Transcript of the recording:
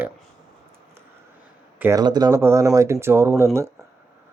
കേരളത്തിലാണ് പ്രധാനമായിട്ടും ചോറൂണെന്ന്.